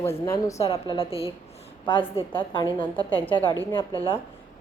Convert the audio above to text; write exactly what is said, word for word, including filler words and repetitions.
वजनानुसार आपल्याला ते एक पास देतात आणि नंतर त्यांच्या गाडीने आपल्याला.